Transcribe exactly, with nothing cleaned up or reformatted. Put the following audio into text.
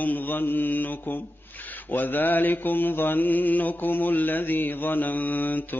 ظنكم وذلكم ظنكم الذي ظننتم.